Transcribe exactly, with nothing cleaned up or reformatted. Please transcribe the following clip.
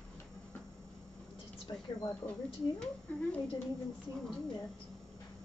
Did Spiker walk over to you? Mm-hmm. I didn't even see him do that.